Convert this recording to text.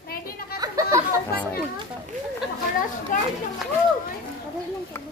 Ready na ka sa mga kauban niya. Naka-rush guard naman.